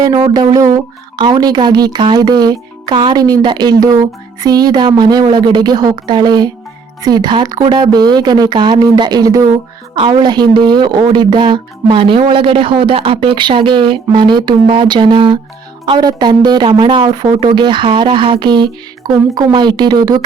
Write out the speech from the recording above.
ನೋಡ್ದವಳು ಅವನಿಗಾಗಿ ಕಾಯ್ದೆ ಕಾರಿನಿಂದ ಇಳಿದು ಸೀದಾ ಮನೆ ಒಳಗಡೆಗೆ ಹೋಗ್ತಾಳೆ. ಸಿದ್ಧಾರ್ಥ್ ಕೂಡ ಬೇಗನೆ ಕಾರ್ನಿಂದ ಇಳಿದು ಅವಳ ಹಿಂದೆಯೇ ಓಡಿದ್ದ. ಮನೆ ಒಳಗಡೆ ಹೋದ ಅಪೇಕ್ಷಾಗೆ ಮನೆ ತುಂಬಾ ಜನ. ಅವರ ತಂದೆ ರಮಣ ಅವ್ರ ಫೋಟೋಗೆ ಹಾರ ಹಾಕಿ ಕುಂಕುಮ ಇಟ್ಟಿರೋದು.